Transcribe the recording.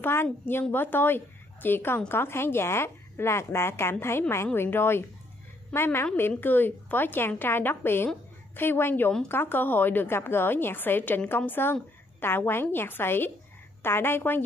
Fan, nhưng với tôi, chỉ cần có khán giả là đã cảm thấy mãn nguyện rồi. May mắn mỉm cười với chàng trai đất biển khi Quang Dũng có cơ hội được gặp gỡ nhạc sĩ Trịnh Công Sơn tại quán nhạc sĩ. Tại đây Quang